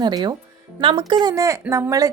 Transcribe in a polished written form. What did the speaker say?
അറിയോ, നമുക്ക് തന്നെ നമ്മൾ